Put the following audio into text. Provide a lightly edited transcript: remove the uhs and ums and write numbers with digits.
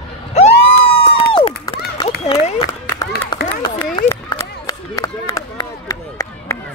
Ooh! Okay. Fancy.